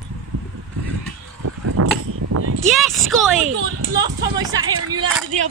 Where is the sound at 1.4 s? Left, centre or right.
Right.